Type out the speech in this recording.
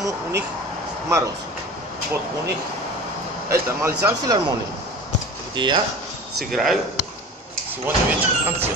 У них мороз. Вот у них это малый зал филармонии, где я сыграю сегодня вечером концерт.